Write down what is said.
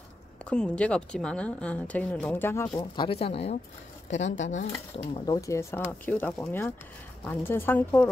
큰 문제가 없지만은 저희는 농장하고 다르잖아요. 베란다나 또 뭐 노지에서 키우다 보면 완전 상포로.